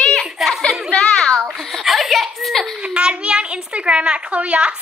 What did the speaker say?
And Val. Okay, so add me on Instagram at Chloe.